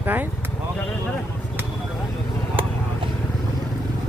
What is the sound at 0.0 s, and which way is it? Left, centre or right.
Speech, right.